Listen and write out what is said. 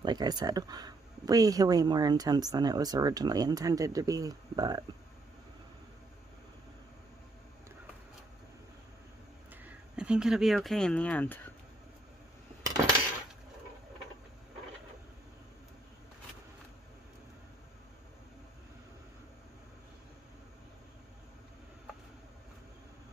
Like I said, way, way more intense than it was originally intended to be, but I think it'll be okay in the end.